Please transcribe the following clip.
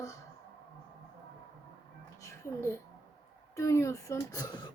Şimdi dönüyorsun.